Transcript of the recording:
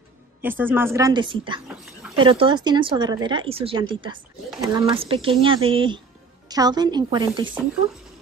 Esta es más grandecita, pero todas tienen su agarradera y sus llantitas. La más pequeña de Calvin en 45.